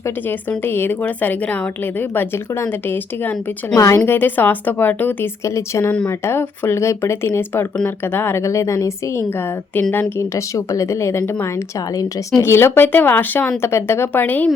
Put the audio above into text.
పెట్టి చేస్తుంటే ఏది కూడా సరిగ్గా రావట్లేదు. బజ్జీలు కూడా అంత టేస్టీగా అనిపించలేదు. మా ఆయనకైతే సాస్ తో పాటు తీసుకెళ్ళి ఇచ్చాను అనమాట. ఫుల్ గా ఇప్పుడే తినేసి పడుకున్నారు కదా, అరగలేదనేసి ఇంకా తినడానికి ఇంట్రెస్ట్ చూపలేదు. లేదంటే మా ఆయనకి చాలా ఇంట్రెస్ట్. ఈలోపు అయితే వర్షం అంత పెద్దగా పడి.